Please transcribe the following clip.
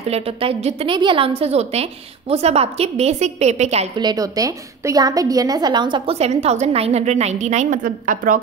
Calculate होता है। जितने भी अलाउंसेज होते हैं वो सब आपके बेसिक पे पे कैलकुलेट होते हैं। तो यहाँ पे डीएनएस अलाउंस आपको 7,999 मतलब अप्रॉक्स।